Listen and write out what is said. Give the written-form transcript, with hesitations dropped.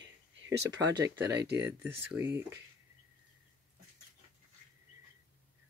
Here's a project that I did this week.